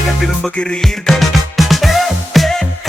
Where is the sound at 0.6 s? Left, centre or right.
Centre.